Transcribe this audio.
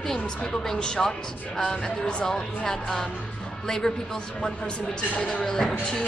Themes, people being shocked at the result. We had Labour people, one person in particular, really, two.